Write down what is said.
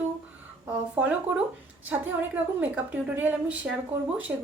Follow করো। সাথে অনেক রকম মেকআপ টিউটোরিয়াল আমি শেয়ার করব, সেগুলো।